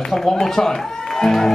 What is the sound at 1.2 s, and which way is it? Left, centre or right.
Music, centre.